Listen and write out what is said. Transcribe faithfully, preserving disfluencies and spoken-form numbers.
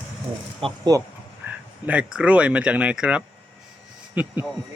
โอ้พวก ได้กล้วยมาจากไหนครับ